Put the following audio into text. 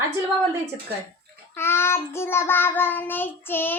आजीला बाबाला द्यायचेत काय? आजीला बाबाला न्यायचे.